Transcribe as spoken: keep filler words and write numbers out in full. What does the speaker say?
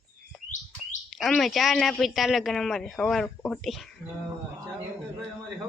અમે ચા ના પીતા લગન અમારે સવાર ખોટી. હા, ચા વગર ભાઈ અમારી.